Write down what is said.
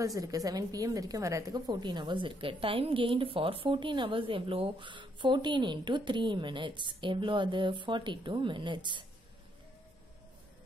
இருக்குது. 7 PM வரைக்கும் வரதுக்கு 14 ஹவர்ஸ் இருக்குது. Time gained for 14 hours எவ்வளோ? 14 into 3 minutes எவ்வளோ அது? 42 minutes.